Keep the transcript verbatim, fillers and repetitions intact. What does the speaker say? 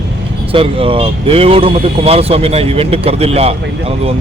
Sir, ಆ, ದೇವೇಗೌಡರು ಮತ್ತು ಕುಮಾರಸ್ವಾಮಿನ ಇವೆಂಟ್ ಕರೆದಿಲ್ಲ ಅನ್ನೋದು ಒಂದು.